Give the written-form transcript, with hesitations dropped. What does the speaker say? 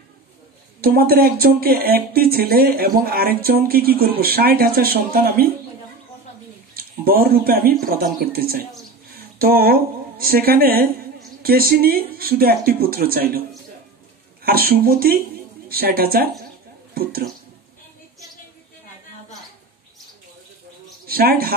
তোমাদের একজনকে একটি ছেলে এবং আরেকজনকে কি করব, 60,000 সন্তান আমি বর রূপে আমি প্রদান করতে চাই। তো সেখানে কেশিনী শুধু একটি পুত্র চাইল, আর সুমতি 60,000 পুত্র। 60।